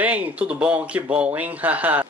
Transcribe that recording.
Bem, tudo bom? Que bom, hein?